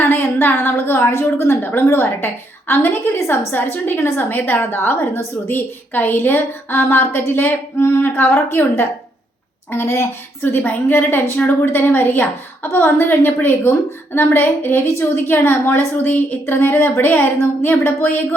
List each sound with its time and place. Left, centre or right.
0.0 s a woman's voice: left
7.8 s a sound: left
8.3 s a woman's voice: left